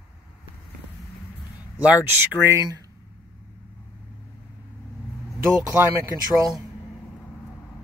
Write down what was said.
Large screen, dual climate control.